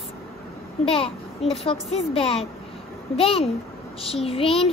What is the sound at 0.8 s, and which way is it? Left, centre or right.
A child's voice, centre.